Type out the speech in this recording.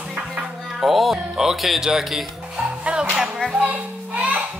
Oh, okay, Jackie. Hello, camera.